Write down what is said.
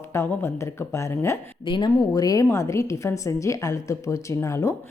சாஃப்டாகவும் வந்திருக்கு பாருங்கள். தினமும் ஒரே மாதிரி டிஃபன் செஞ்சு அழுத்து போச்சுனாலும்.